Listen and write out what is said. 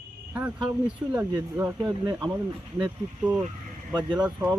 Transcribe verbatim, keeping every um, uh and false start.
হ্যাঁ, খারাপ নিশ্চয়ই লাগছে। একটা নে- আমাদের নেতৃত্ব বা জেলার সভাপতি।